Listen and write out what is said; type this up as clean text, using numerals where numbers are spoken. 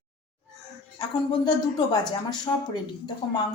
এখন বন্ধুরা 2টো বাজে, আমার সব রেডি। দেখো মাংস।